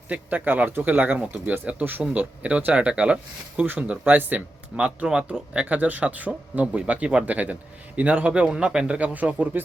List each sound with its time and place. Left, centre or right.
0.1 s speech: centre